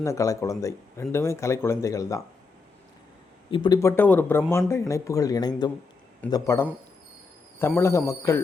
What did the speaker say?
கலை குழந்தை, ரெண்டுமே கலை குழந்தைகள் தான். இப்படிப்பட்ட ஒரு பிரம்மாண்ட இணைப்புகள் இணைந்தும் இந்த படம் தமிழக மக்கள்.